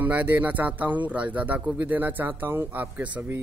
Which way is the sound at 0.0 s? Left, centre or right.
Right.